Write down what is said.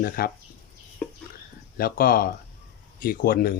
นะครับ แล้วก็ อีกขวดหนึ่ง